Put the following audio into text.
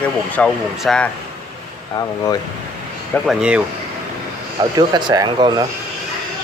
Cái vùng sâu vùng xa mọi người rất là nhiều, ở trước khách sạn cô nữa.